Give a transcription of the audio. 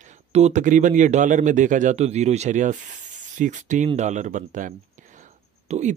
तो तकरीबन ये डॉलर में देखा जाए तो 0.16 डॉलर बनता है। तो।